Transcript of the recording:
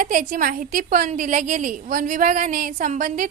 त्याची माहिती पण दिल्या गेली. वन विभागाने संबंधित.